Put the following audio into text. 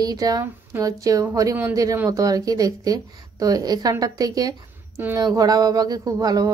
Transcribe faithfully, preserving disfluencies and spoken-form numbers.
এইটা হচ্ছে হরি মন্দিরের মতো আর কি দেখতে। তো এখানটার থেকে ঘোড়া বাবাকে খুব ভালোভাবে।